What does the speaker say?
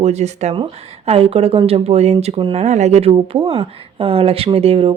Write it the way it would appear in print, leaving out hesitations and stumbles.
పూజిస్తాము, అవి కూడా కొంచెం పూజించుకున్నాను. అలాగే రూపు, లక్ష్మీదేవి రూపు.